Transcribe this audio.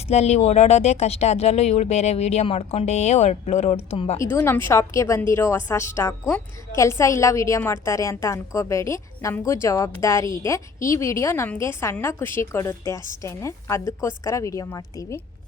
ಬಿಸಿಲಲ್ಲಿ ಓಡಾಡೋದೇ ಕಷ್ಟ, ಅದರಲ್ಲೂ ಇವಳು ಬೇರೆ ವಿಡಿಯೋ ಮಾಡ್ಕೊಂಡೇ ಹೊರಟ್ಲು ರೋಡ್ ತುಂಬ. ಇದು ನಮ್ಮ ಶಾಪ್ಗೆ ಬಂದಿರೋ ಹೊಸ ಸ್ಟಾಕು. ಕೆಲಸ ಇಲ್ಲ ವಿಡಿಯೋ ಮಾಡ್ತಾರೆ ಅಂತ ಅನ್ಕೋಬೇಡಿ, ನಮಗೂ ಜವಾಬ್ದಾರಿ ಇದೆ. ಈ ವಿಡಿಯೋ ನಮಗೆ ಸಣ್ಣ ಖುಷಿ ಕೊಡುತ್ತೆ ಅಷ್ಟೇ, ಅದಕ್ಕೋಸ್ಕರ ವಿಡಿಯೋ ಮಾಡ್ತೀವಿ.